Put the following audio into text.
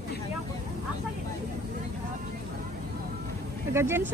Taga.